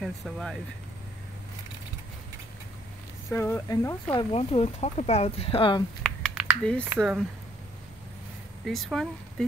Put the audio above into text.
Can survive. So, and also I want to talk about this one.